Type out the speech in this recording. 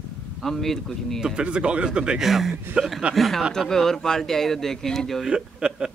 उम्मीद कुछ नहीं है। तो फिर से कांग्रेस को देंगे आप? हम तो कोई और पार्टी आई तो देखेंगे जो भी।